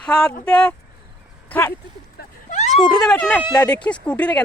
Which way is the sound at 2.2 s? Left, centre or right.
Left.